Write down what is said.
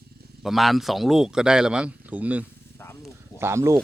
ประมาณ2ลูกก็ได้ละมั้งถุงหนึ่ง 3 ลูก 3 ลูก